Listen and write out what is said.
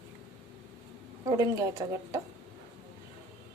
ओढून घ्यायचं घट्ट.